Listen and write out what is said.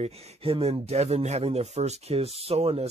Him and Devin having their first kiss, so unnecessary.